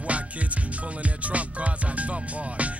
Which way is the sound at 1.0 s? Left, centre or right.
Right.